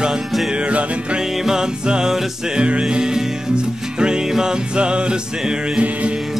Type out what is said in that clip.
Frontier running 3 months out of series, 3 months out of series.